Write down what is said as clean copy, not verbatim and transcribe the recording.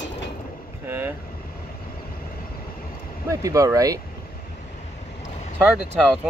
Okay. Might be about right. It's hard to tell. It's